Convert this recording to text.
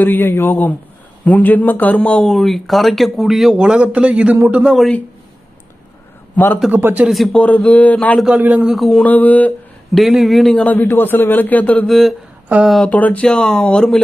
பெரிய யோகம். முன்ஜென்ம கர்மாவை கரைக்கக்கூடிய உலகத்தில் இது மட்டும்தான் வழி. மரத்துக்கு பச்சரிசி போடுறது, நாலு கால் விலங்குக்கு உணவு, டெய்லி ஈவினிங் ஆனால் வீட்டு வாசலில் விளக்கேற்றுறது, தொடர்ச்சியாக வறுமையில்.